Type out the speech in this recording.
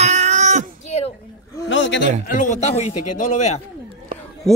Quiero. No, que no, lo botajo, viste, que no lo vea.